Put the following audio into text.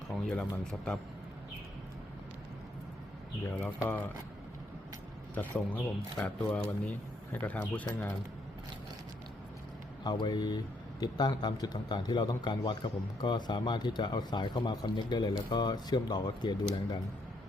ของเยอรมันสตับ เดี๋ยวเราก็ จัดส่งครับผม 8 ตัววันนี้ให้กับทางผู้ใช้งาน เอาไป ติดตั้งตามจุดต่างๆ ที่เราต้องการวัดครับผม ก็สามารถที่จะเอาสายเข้ามา connect ได้เลย แล้วก็เชื่อมต่อกับเกจดูแรงดัน